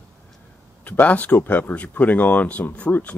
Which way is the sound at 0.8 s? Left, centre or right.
Left.